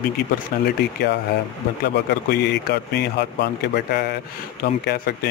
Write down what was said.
की पर्सनालिटी क्या है। मतलब अगर कोई एक आदमी हाथ बांध के बैठा है तो हम कह सकते हैं।